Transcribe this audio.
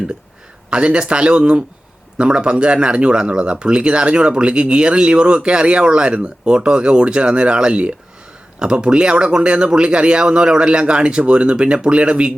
അതിന്റെ സ്ഥലമൊന്നും നമ്മുടെ പങ്കുകാരനെ അറിഞ്ഞുകൂടാന്നുള്ളതാണ്. പുള്ളിക്കിത് അറിഞ്ഞുകൂടാ. പുള്ളിക്ക് ഗിയറും ലിവറും ഒക്കെ അറിയാവുള്ളായിരുന്നു, ഓട്ടോ ഒക്കെ ഓടിച്ച് നടന്ന ഒരാളല്ലേ. അപ്പോൾ പുള്ളി അവിടെ കൊണ്ടുചെന്ന് പുള്ളിക്ക് അറിയാവുന്ന പോലെ അവിടെ എല്ലാം കാണിച്ചു പോരുന്നു. പിന്നെ പുള്ളിയുടെ വിഗ്.